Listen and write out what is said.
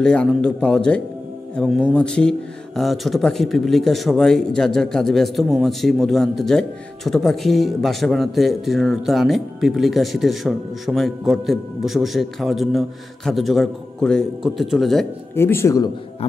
আনন্দ পাওয়া যায়। এবং মৌমাছি, ছোট পাখি, পিপীলিকা সবাই যার যার কাজে ব্যস্ত। মৌমাছি মধু আনতে যায়, ছোট পাখি বাসা বানাতে তৃণলতা আনে, পিপীলিকা শীতের সময় গর্তে বসে বসে খাওয়ার জন্য খাদ্য জোগাড় করতে চলে যায়। এই বিষয়গুলো।